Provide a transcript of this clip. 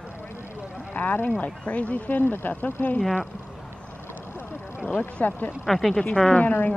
Adding like crazy, Finn, but that's okay. Yeah. We'll accept it. I think it's She's her. Cantering.